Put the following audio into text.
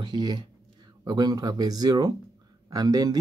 Here we're going to have a 0, and then